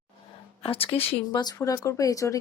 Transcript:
আজকে শিং মাছ ভুনা করবো, এই জন্য।